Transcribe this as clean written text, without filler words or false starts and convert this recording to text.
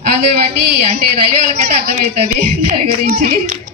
అందుని బట్టి అంటే రైల్వే వాళ్ళకైతే అర్థమవుతుంది దాని గురించి.